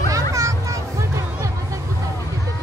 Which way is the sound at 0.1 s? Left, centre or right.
Right.